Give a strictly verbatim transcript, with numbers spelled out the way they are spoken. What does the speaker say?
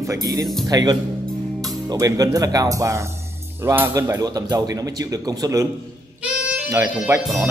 Phải nghĩ đến thay gân, độ bền gân rất là cao và loa gân vải lụa tẩm dầu thì nó mới chịu được công suất lớn. Đây, thùng vách của nó.